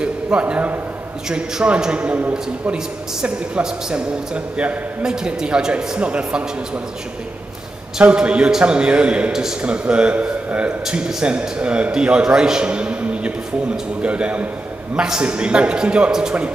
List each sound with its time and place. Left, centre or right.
0.0 s a man's voice: centre
8.0 s speech: centre
9.3 s a man's voice: centre